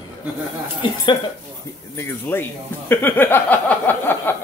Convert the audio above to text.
Niggas late.